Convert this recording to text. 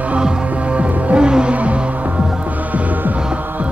(no speech)